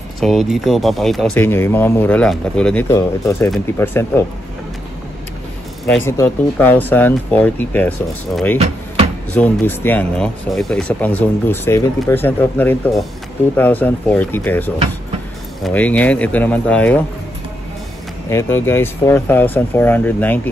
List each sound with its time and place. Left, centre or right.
0.2 s speech: centre
6.0 s speech: centre
8.5 s a sound: right
9.3 s speech: centre
18.3 s speech: centre